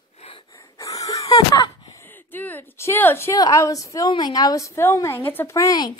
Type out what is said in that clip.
Dude, chill, chill. I was filming. It's a prank.